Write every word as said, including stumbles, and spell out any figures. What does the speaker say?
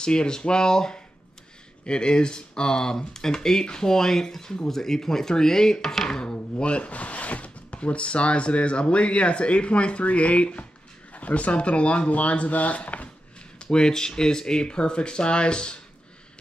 See it as well. It is um, an eight point, I think it was an eight point three eight. I can't remember what, what size it is. I believe, yeah, it's an eight point three eight or something along the lines of that, which is a perfect size.